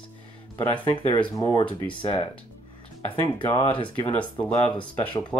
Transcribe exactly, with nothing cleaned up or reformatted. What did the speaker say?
But I think there is more to be said. I think God has given us the love of special